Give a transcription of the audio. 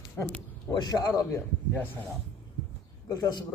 والشعر أبيض. يا سلام. قلت اصبر.